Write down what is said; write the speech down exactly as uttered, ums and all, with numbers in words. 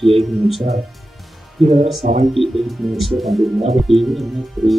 Eight மினிட்ஸா இதை seventy eight மினிட்ஸில் complete பண்ணால் அப்போ என்ன த்ரீ.